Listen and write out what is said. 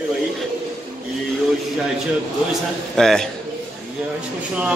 Aí. E hoje já é dia 2, né? É. E a gente continua.